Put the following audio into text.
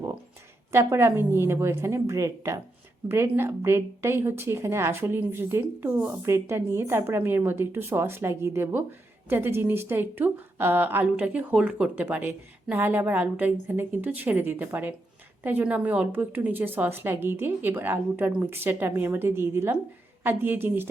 তারপর আমি নিয়ে নেব এখানে ব্রেডটা। ব্রেড না, ব্রেডটাই হচ্ছে এখানে আসল ইনগ্রিডিয়েন্ট। তো ব্রেডটা নিয়ে তারপর আমি এর মধ্যে একটু সস লাগিয়ে দেবো, যাতে জিনিসটা একটু আলুটাকে হোল্ড করতে পারে, নাহলে আবার আলুটা এখানে কিন্তু ছেড়ে দিতে পারে। তাই জন্য আমি অল্প একটু নিচে সস লাগিয়ে দিয়ে এবার আলুটার মিক্সচারটা আমি এর মধ্যে দিয়ে দিলাম। আর দিয়ে জিনিসটা।